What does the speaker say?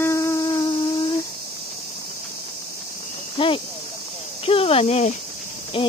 はい、今日はね、